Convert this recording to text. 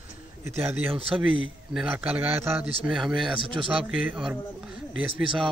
इत्यादि हम सभी ने नाका लगाया था, जिसमें हमें SHO साहब के और DSP साहब।